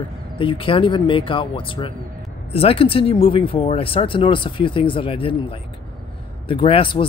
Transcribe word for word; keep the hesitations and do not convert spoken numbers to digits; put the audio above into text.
that you can't even make out what's written. As I continue moving forward, I start to notice a few things that I didn't like. The grass was